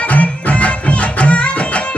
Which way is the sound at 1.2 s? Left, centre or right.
Left.